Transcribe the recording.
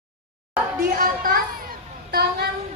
Di atas tangan.